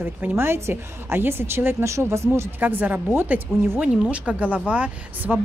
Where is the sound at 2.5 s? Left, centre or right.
Right.